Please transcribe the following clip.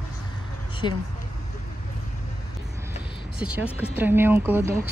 Фильм. Сейчас в Костроме около 2